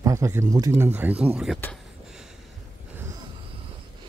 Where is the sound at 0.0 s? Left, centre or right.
Centre.